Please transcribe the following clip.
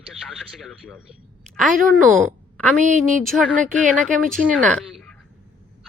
তার কাছে গেল কিভাবে? I don't know. আমি এই নির্ঝর নাকি এনাকে আমি চিনি না।